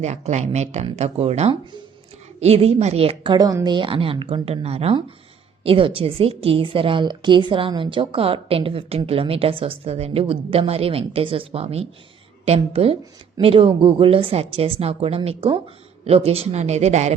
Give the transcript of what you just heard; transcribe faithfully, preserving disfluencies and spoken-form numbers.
ఆ క్లైమేట్ అంతా కూడా. ఇది మరి ఎక్కడ ఉంది అని అనుకుంటున్నారా? ఇది వచ్చేసి కీసర కీసర నుంచి ఒక ten to fifteen kilometres వస్తుందండి. ఉద్దమర్రి వెంకటేశ్వర స్వామి టెంపుల్. మీరు గూగుల్లో సెర్చ్ చేసినా కూడా మీకు లొకేషన్ అనేది డైరెక్ట్.